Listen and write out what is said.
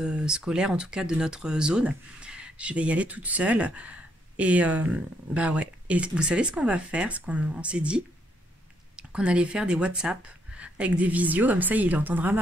Scolaire, en tout cas de notre zone. Je vais y aller toute seule. Et bah ouais. Et vous savez ce qu'on va faire, ce qu'on s'est dit? Qu'on allait faire des WhatsApp avec des visios, comme ça il entendra ma